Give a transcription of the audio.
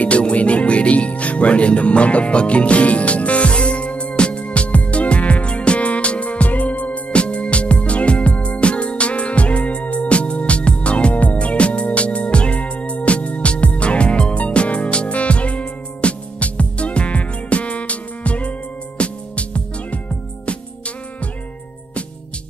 Doing it with ease, running the motherfucking keys.